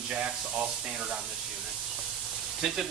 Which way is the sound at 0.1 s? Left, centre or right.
Right.